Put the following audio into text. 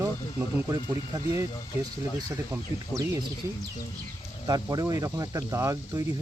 নতুন করে পরীক্ষা দিয়ে ফ্রেশ ছেলেদের সাথে কমপ্লিট করেই এসেছি। তারপরেও এরকম একটা দাগ তৈরি।